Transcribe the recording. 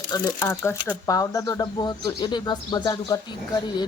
અને આ કસ્ટર્ડ પાવડરનો ડબ્બો હતો, એને મસ્ત મજાનું કટિંગ કરી.